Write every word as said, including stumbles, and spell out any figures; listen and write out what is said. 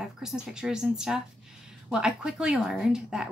Christmas pictures and stuff. Well, I quickly learned that